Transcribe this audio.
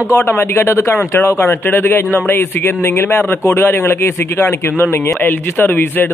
നമുക്ക് ഓട്ടോമാറ്റിക്കായിട്ട് അത് കണക്റ്റഡ് ആവും. കണക്റ്റഡ് ചെയ്ത് കഴിഞ്ഞ് നമ്മുടെ എസിക്ക് എന്തെങ്കിലും എറർ കോഡ് കാര്യങ്ങളൊക്കെ എസിക്ക് കാണിക്കുന്നുണ്ടെങ്കിൽ LG service ആയിട്ട്.